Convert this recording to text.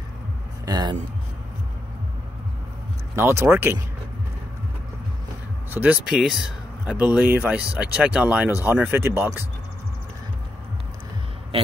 And now it's working. So this piece, I believe I checked online, it was 150 bucks. And